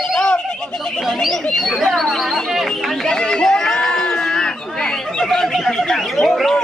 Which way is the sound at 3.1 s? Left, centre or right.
Centre.